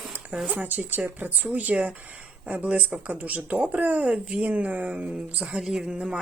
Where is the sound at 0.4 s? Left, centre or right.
Right.